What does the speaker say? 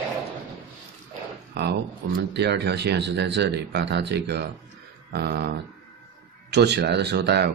好，我们第二条线是在这里，把它这个做起来的时候，大家。